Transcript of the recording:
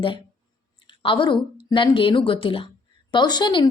ಅವರು, ನನಗೇನೂ ಗೊತ್ತಿಲ್ಲ, ಬಹುಶಃ ನಿನಗೆ.